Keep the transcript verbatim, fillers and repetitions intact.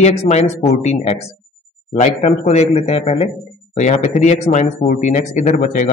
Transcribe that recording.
X minus fourteen x, like terms को देख लेते हैं पहले। तो यहाँ पे three x minus fourteen x इधर बचेगा।